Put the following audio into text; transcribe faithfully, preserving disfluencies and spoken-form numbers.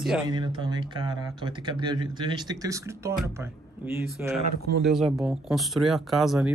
Os meninos também, caraca, vai ter que abrir. A gente, a gente tem que ter um escritório, pai. Isso, é. Caralho, como Deus é bom. Construir a casa ali.